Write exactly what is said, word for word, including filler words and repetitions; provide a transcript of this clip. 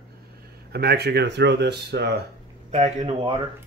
I'm actually gonna throw this uh, back in the water.